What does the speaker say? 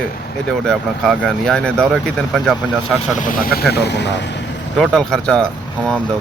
ایݙے اوݙے اپݨا کھا ڳئے، یا انہیں دورے کیتے 50 50، 60 60 بندہ کٹھے ٹر پوندا، ٹوٹل خرچہ عوام دے۔